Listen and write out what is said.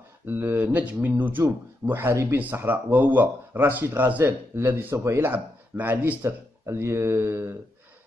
النجم من نجوم محاربين الصحراء وهو رشيد غزال الذي سوف يلعب مع ليستر.